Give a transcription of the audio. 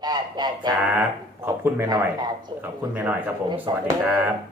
จ้าจ้า ครับ ขอบคุณแม่น้อย ขอบคุณแม่น้อยครับผม สวัสดีครับ